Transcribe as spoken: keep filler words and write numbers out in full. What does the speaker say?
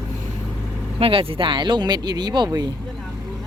มันก็สิตายลงเม็ดอีหลีบ่เว้ย